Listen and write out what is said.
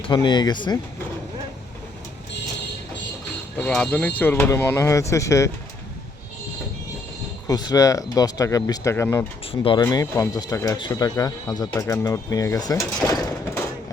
নিয়ে গেছে। তবে আধুনিক চোর বলে মনে হয়েছে সে খুচরা 10 টাকা 20 টাকা নোট ধরেনি, 50 টাকা 100 টাকা 1000 টাকার নোট নিয়ে গেছে।